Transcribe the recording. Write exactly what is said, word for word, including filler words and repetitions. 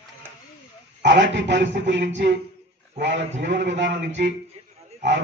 అలాంటి పరిస్థితుల నుంచి, వాళ్ళ జీవన విధానం నుంచి. ఆ.